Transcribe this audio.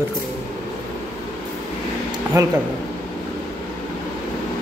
हल्का सा।